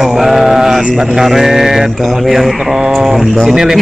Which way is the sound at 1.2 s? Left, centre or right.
Centre.